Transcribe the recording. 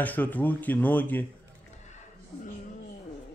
Насчет руки, ноги.